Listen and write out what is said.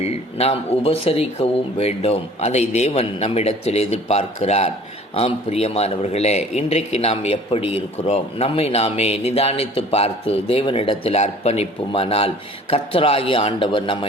நாம் உபசரிக்கவும் வேண்டும். அதை தேவன் நம்மிடத்தில் எதிர்பார்க்கிறார். ஆம் பிரியமானவர்களே, இன்றைக்கு நாம் எப்படி இருக்கிறோம்? நம்மை நாமே நிதானித்து பார்த்து தேவனிடத்தில் அர்ப்பணிப்போமானால் கர்த்தராகிய ஆண்டவர் நம்மை